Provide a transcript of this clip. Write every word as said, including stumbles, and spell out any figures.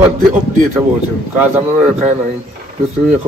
What's the update about him? Because I'm American, you know, him used to wake up.